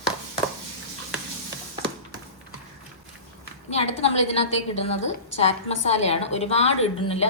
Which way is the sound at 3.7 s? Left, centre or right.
Centre.